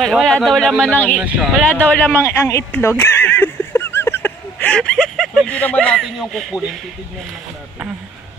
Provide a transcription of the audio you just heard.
Wala daw laman ang itlog. So hindi naman natin yung kukunin, titignan lang natin.